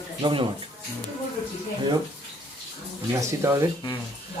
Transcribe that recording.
জমজমাট। যাই হোক, আমি আসছি তাহলে।